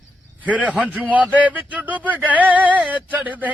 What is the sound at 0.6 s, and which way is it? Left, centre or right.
Speech, centre.